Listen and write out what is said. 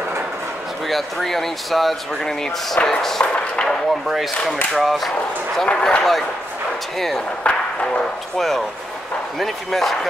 So we got 3 on each side, so we're gonna need 6. We got one brace coming across. So I'm gonna grab like 10 or 12. And then if you mess a